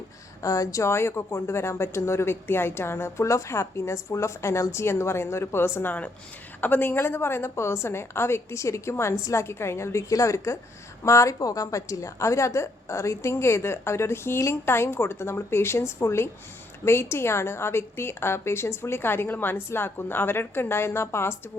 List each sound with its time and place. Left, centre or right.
0.4 s speech: left